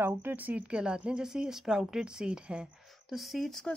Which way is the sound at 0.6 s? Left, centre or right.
Right.